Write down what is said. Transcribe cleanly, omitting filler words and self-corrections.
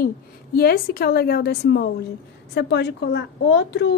E esse que é o legal desse molde. Você pode colar outro.